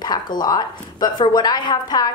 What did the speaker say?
Pack a lot, but for what I have packed,